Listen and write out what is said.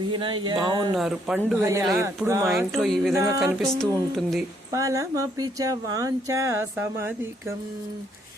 బాగున్నారు. పండు వెన్నెల ఎప్పుడు మా ఇంట్లో ఈ విధంగా కనిపిస్తూ ఉంటుంది. ఫలమపి చ వాంఛా సమధికం.